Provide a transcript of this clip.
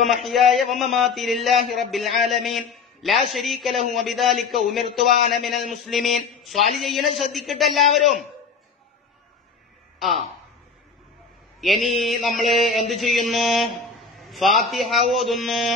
വമഹ്യായ വമമാതി ലില്ലാഹി റബ്ബിൽ ആലമീൻ ലാ ശരീക ലഹു വബിദാലിക ഉമിർതു വഅന മിനൽ മുസ്ലിമീൻ. സ്വാലി ചെയ്യണ ശ്രദ്ധിക്കട്ടെ എല്ലാവരും. ഇനി നമ്മൾ എന്ത് ചെയ്യുന്നു? ഫാത്തിഹ ഓതുന്നു.